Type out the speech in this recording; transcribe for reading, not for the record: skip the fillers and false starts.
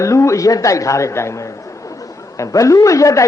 လူးအရက်တိုက်ထားတဲ့အတိုင်းပဲ။ ဘီလူးအရက်တိုက်